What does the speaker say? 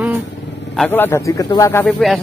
Aku lah dadi ketua KPPS.